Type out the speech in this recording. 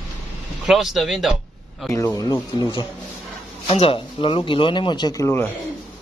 Close the window. Kilo lu kilo cho. Anh giờ là lu kilo này mà chơi kilo rồi.